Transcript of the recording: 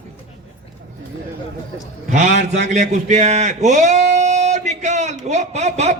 फार चांगल्या कुस्त्या आहेत. ओ निकाल, ओ बाप बाप.